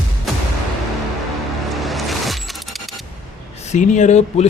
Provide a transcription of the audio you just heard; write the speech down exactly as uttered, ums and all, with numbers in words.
Senior police.